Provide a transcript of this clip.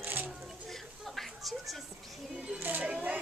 Well, aren't you just beautiful?